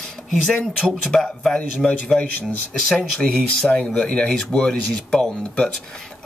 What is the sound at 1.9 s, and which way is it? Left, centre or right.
Speech, centre.